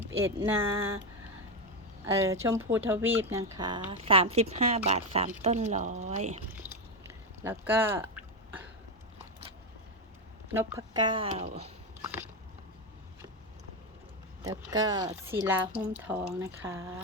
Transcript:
11นา ชมพูทวีปนะคะ35 บาท3ต้นร้อย แล้วก็ นพเก้า แล้วก็ศิลาหุ้มทองนะคะ